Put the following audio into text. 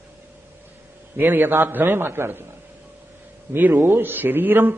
నేను యథార్థమే మాట్లాడుతున్నాను. మీరు శరీరం